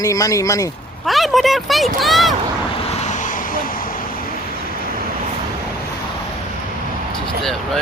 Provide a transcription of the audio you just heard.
นี่มานี่มานี่ ว้าย มดแดงไฟอีกแล้ว Just that right.